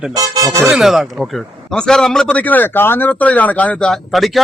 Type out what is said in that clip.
ഒരു നേതാക്കളും. ഓക്കെ. നമസ്കാരം. നമ്മളിപ്പോ നിൽക്കുന്നത് കാഞ്ഞിരത്തറയിലാണ്. തടിക്കാ.